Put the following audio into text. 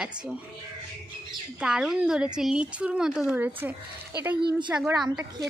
আছে, দারুণ ধরেছে, লিচুর মতো ধরেছে। এটা হিমসাগর আমটা খেয়ে।